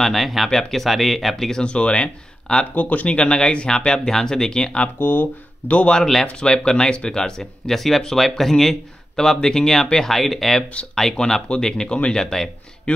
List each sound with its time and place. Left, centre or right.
0.0 s speech: centre
1.6 s speech: left
2.7 s speech: left; by 4.8 s centre
5.0 s speech: left
5.7 s a man's voice: left